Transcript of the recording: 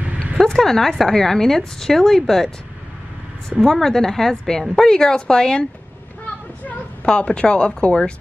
Feels kind of nice out here. I mean, it's chilly, but it's warmer than it has been. What are you girls playing? Paw Patrol. Paw Patrol, of course.